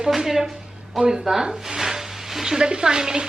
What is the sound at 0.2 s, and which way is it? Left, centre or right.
A woman's voice, centre.